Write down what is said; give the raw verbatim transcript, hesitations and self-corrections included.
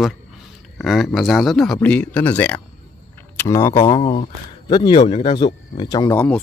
Đấy, mà giá rất là hợp lý, rất là rẻ. Nó có rất nhiều những cái tác dụng, trong đó một.